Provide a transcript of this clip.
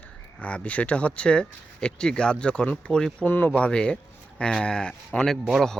বিষয়টা হচ্ছে, একটি গাছ যখন পরিপূর্ণভাবে অনেক বড় হয়।